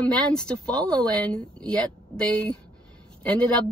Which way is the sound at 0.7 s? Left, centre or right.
Centre.